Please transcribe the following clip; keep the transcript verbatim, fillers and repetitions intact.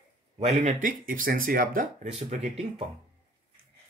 Volumetric efficiency of the reciprocating pump.